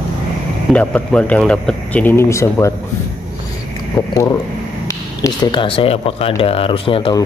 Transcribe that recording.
Dapat buat yang dapat. Jadi ini bisa buat ukur listrik AC apakah ada arusnya atau enggak.